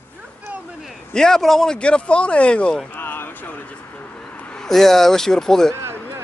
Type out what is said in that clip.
You're filming it. Yeah, but I want to get a phone angle. I wish I would have just pulled it. Yeah, I wish you would have pulled it.